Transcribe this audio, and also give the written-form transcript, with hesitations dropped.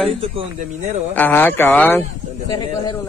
Con de minero, ¿eh? Ajá, cabal.